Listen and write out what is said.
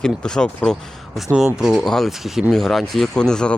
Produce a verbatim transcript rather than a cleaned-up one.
Він писав про, в основному про галицьких іммігрантів, як вони заробляли.